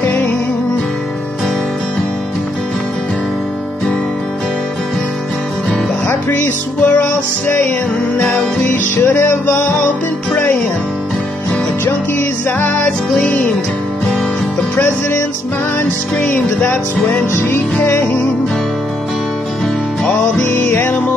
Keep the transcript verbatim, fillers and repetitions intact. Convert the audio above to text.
Came. The high priests were all saying that we should have all been praying. A junkie's eyes gleamed, the president's mind screamed, that's when she came. All the animals.